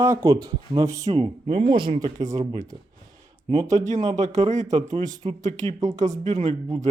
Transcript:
Так от на всю ми можемо таке зробити. Ну, тоді треба корита, то есть тут такий пилкозбірник буде.